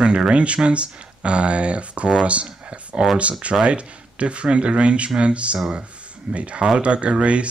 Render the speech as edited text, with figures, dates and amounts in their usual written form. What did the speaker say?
Arrangements. I of course have also tried different arrangements, so I've made Halbach arrays.